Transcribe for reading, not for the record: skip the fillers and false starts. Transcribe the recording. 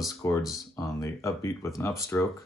Chords on the upbeat with an upstroke.